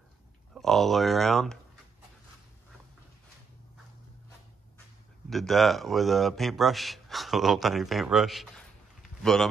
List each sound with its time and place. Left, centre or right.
0.6 s a man's voice: centre
5.3 s a man's voice: centre